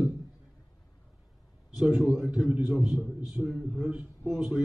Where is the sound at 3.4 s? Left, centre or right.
Centre.